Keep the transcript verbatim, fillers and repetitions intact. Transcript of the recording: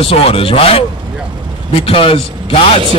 Disorders, right? Because God said.